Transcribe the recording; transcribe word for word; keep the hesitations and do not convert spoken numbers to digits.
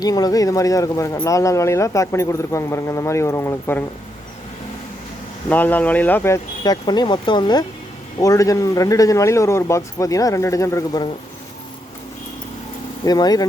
உங்களுக்கு இது மாதிரி தான் இருக்கும் பாருங்கள். நாலு நாலு வளையலாக பேக் பண்ணி கொடுத்துருப்பாங்க பாருங்கள். இந்த மாதிரி வரும் உங்களுக்கு பாருங்கள். நாலு நாலு வளையலாக பேக் பேக் பண்ணி மொத்தம் வந்து ஒரு டஜன் ரெண்டு டஜன் வளையல் ஒரு ஒரு பாக்ஸ் பார்த்தீங்கன்னா ரெண்டு டஜன் இருக்குது பாருங்கள். இது மாதிரி ரெண்டு.